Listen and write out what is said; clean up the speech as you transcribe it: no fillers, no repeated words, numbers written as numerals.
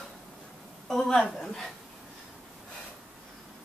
11.